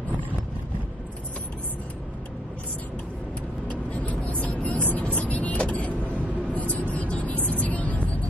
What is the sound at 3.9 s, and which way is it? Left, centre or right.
Vehicle, left.